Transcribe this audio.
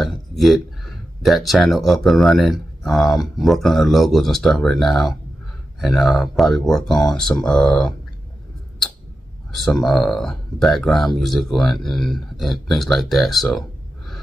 Get that channel up and running. I'm working on the logos and stuff right now, and probably work on some background music and things like that. So.